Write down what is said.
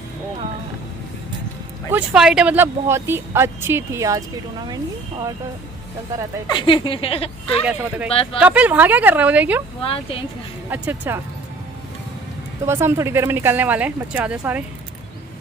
हाँ। कुछ फाइट है मतलब बहुत ही अच्छी थी आज की टूर्नामेंट की, और तो चलता रहता है। कोई कैसा होता है। कपिल वहाँ क्या कर रहे हो देखियो, वहाँ चेंज। अच्छा, तो बस हम थोड़ी देर में निकलने वाले हैं, बच्चे आ जाए सारे।